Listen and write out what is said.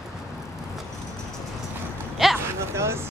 Yeah. Those.